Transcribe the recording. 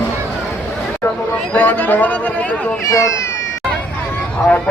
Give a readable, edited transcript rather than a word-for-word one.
চলছেন।